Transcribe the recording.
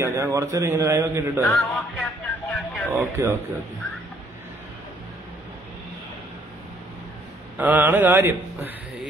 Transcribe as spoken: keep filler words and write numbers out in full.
ഞാൻ കുറച്ചേരം ഇങ്ങനെ ലൈവൊക്കെ ഇട്ടിട്ട് വരാം. Okay okay okay. അതാണ് കാര്യം.